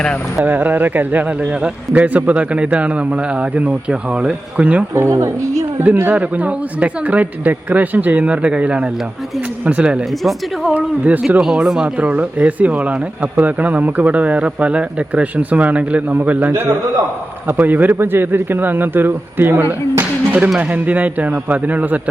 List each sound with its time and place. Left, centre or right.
0.4 s speech: right
4.9 s a woman's voice: right
6.1 s speech: centre
10.1 s speech: centre
10.8 s a man's voice: centre
11.3 s a man's voice: centre; by 19.6 s right
20.0 s music: right
20.6 s a man's voice: centre